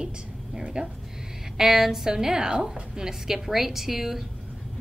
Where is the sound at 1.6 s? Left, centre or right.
Centre.